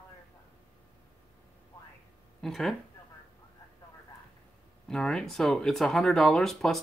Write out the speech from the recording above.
Okay. All right, so it's $100 plus